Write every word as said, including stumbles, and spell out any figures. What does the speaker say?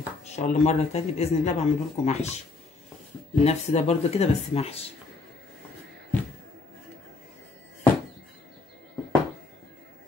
ان شاء الله مرة تانية بإذن الله بعمله لكم محشي نفس ده برضو كده بس محشي.